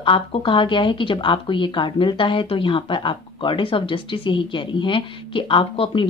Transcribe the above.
आपको कहा गया है कि जब आपको ये कार्ड मिलता है तो यहाँ पर आपको goddess of justice यही कह रही हैं कि आपको अपनी